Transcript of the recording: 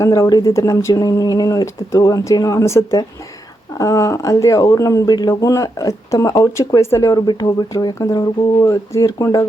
ಯಾಕಂದ್ರೆ ಅವ್ರು ಇದ್ದಿದ್ರೆ ನಮ್ಮ ಜೀವನ ಇನ್ನೂ ಏನೇನೋ ಇರ್ತಿತ್ತು ಅಂತೇನೋ ಅನಿಸುತ್ತೆ. ಅಲ್ಲದೆ ಅವ್ರು ನಮ್ಮನ್ನ ಬಿಟ್ಟು ಲಘುನ ತಮ್ಮ ಅವ್ರ ಚಿಕ್ಕ ವಯಸ್ಸಲ್ಲಿ ಅವ್ರು ಬಿಟ್ಟು ಹೋಗ್ಬಿಟ್ರು. ಯಾಕಂದ್ರೆ ಅವ್ರಿಗೂ ತೀರ್ಕೊಂಡಾಗ.